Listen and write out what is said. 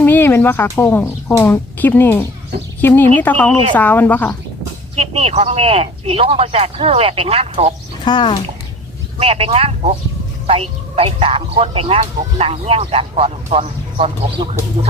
มีแม่นบ่ค่ะโค้งคลิปนี้มีแต่ของลูกสาวแมันบ่ค่ะ คลิปนี้ของแม่สิลงบริษัทคือแม่ไปงานศพ ค่ะ แม่ไปงานศพไปสามคนไปงานศพนั่งเฮี้ยงกันตอนศพอยู่ขึ้นอยู่